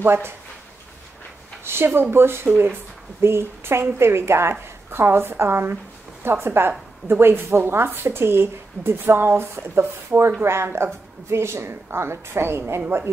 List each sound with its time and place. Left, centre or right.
0.0 s speech: right
1.6 s a woman's voice: right